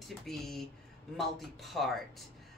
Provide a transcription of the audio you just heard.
To be multi-part.